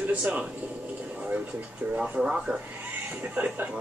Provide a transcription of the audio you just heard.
To decide. I think they're off the rocker.